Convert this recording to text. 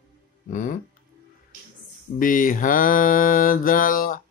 Bihadzal